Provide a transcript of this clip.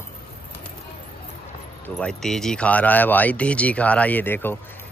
तो भाई तेजी खा रहा है भाई, तेजी खा रहा है, ये देखो।